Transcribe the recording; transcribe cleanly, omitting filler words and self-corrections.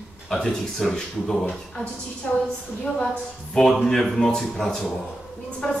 A deti chceli študovať. A dzieci chciały studiować, Vo dne v noci pracoval. Więc pracował.